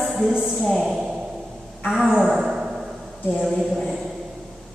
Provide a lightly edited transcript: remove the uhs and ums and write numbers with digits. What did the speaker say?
This day our daily bread.